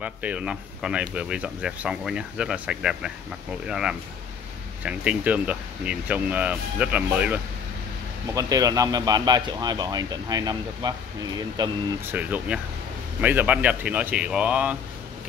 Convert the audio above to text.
Bát TR5, con này vừa mới dọn dẹp xong các bác nhé, rất là sạch đẹp này, mặt mũi nó làm trắng tinh tươm rồi, nhìn trông rất là mới luôn. Một con TR5 em bán 3,2 triệu, bảo hành tận 2 năm cho các bác, yên tâm sử dụng nhé. Mấy giờ bắt Nhật thì nó chỉ có.